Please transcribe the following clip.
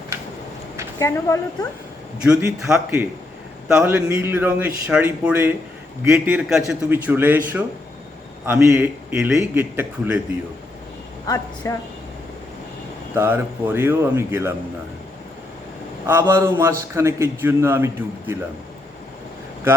কেন বলো তো? যদি থাকে তাহলে নীল রঙের শাড়ি পরে গেটের কাছে তুমি চলে এসো, আমি এলেই গেটটা খুলে দিও। আচ্ছা। তারপরেও আমি গেলাম না। আবারও মাসখানেকের জন্য আমি ডুব দিলাম।